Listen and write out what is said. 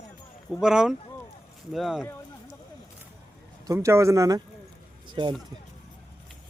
उभं राहून. बर, तुमच्या वजनानं चालते.